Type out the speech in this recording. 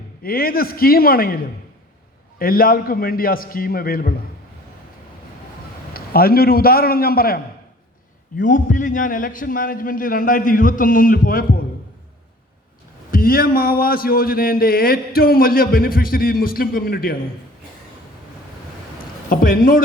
ഏത് സ്കീമാണെങ്കിലും എല്ലാവർക്കും വേണ്ടി ആ സ്കീം അവൈലബിൾ ആണ്. അതിന്റെ ഒരു ഉദാഹരണം ഞാൻ പറയാം. യുപിയിൽ ഞാൻ എലക്ഷൻ മാനേജ്മെൻറ്റിൽ 2021-ൽ പോയപ്പോൾ PM Awas യോജനേന്റെ ഏറ്റവും വലിയ ബെനിഫിഷ്യറി മുസ്ലിം കമ്മ്യൂണിറ്റിയാണ്. അപ്പോൾ എന്നോട്